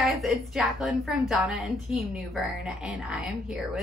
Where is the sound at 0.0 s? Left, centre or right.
Centre.